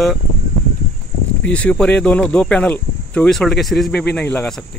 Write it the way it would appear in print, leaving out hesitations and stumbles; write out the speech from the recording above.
PCU पर ये दोनों दो पैनल 24 वोल्ट के सीरीज में भी नहीं लगा सकते।